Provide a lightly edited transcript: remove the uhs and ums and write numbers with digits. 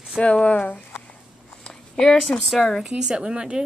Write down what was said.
So, here are some star rookies that we might do.